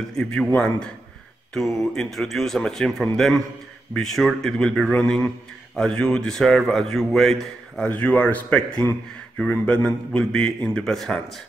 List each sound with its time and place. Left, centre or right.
0.1 s a man's voice: centre
7.9 s a man's voice: centre
9.8 s a man's voice: centre